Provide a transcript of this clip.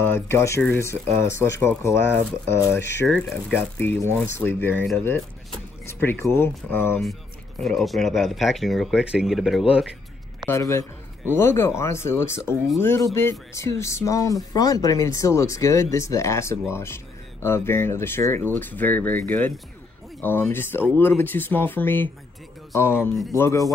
Gushers Slushcult collab shirt. I've got the long sleeve variant of it. It's pretty cool. I'm gonna open it up out of the packaging real quick so you can get a better look. Side of it. The logo honestly looks a little bit too small in the front, but I mean, it still looks good. This is the acid washed variant of the shirt. It looks very, very good. Just a little bit too small for me. Logo.